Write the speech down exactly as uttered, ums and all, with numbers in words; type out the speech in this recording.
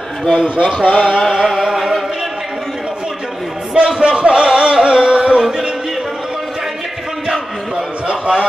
Bal faxaar. Alal bi ngeen teg ni ko foo jëm. Bal faxaar. Jëleen ji itam nga mën jaay ñetti fan jarul. Bal faxaar.